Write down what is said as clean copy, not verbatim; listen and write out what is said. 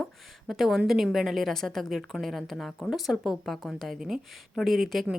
ಮತ್ತು ಒಂದು ನಿಂಬೆಹಣ್ಣಲ್ಲಿ ರಸ ತೆಗೆದಿಟ್ಕೊಂಡಿರೋಂಥನ ಹಾಕ್ಕೊಂಡು ಸ್ವಲ್ಪ ಉಪ್ಪು ಹಾಕ್ಕೊತಾ ಇದ್ದೀನಿ. ನೋಡಿ, ಈ ರೀತಿಯಾಗಿ.